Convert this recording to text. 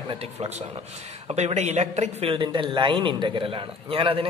Magnetic flux ആണ്. അപ്പോൾ ഇവിടെ ഇലക്ട്രിക് ഫീൽഡിന്റെ ലൈൻ ഇന്റഗ്രൽ ആണ്. ഞാൻ അതിനെ